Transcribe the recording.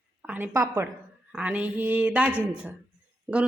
आणि पापड आणि ही दाजींचं. गणू.